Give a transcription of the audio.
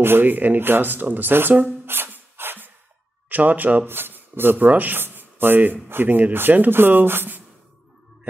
Away any dust on the sensor. Charge up the brush by giving it a gentle blow.